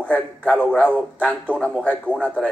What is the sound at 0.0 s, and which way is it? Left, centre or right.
A woman's voice, left.